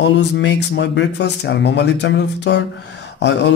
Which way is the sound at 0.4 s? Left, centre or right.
Left.